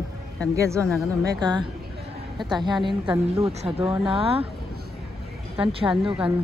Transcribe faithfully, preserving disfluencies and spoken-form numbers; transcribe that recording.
Kan gate zawnah kan awm mek a, hetah hianin kan lut thla dawn a, kan thiannu kan.